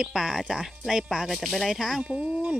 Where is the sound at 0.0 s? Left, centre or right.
Centre.